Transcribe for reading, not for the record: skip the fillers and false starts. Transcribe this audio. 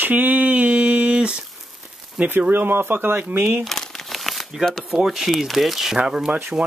Cheese! And if you're a real motherfucker like me, you got the 4 cheese, bitch. However much you want.